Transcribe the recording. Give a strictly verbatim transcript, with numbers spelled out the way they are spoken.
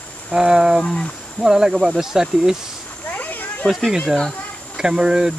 Um, what I like about the society is, first thing is the camaraderie.